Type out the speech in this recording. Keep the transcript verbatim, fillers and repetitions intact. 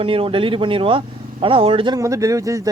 பண்ணிடுவோம், டெலிவரி பண்ணிடுவோம். ஆனால் ஒரு டஜனுக்கு வந்து டெலிவரி சார்ஜ்.